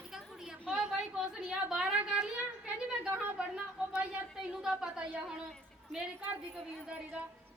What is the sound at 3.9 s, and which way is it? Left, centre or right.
A woman's voice, centre.